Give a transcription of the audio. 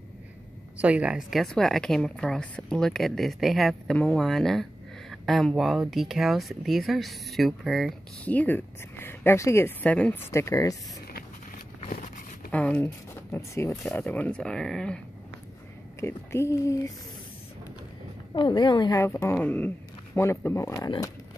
So you guys, guess what I came across? Look at this. They have the Moana wall decals. These are super cute. You actually get 7 stickers. Let's see what the other ones are. Get these. Oh, they only have one of the Moana.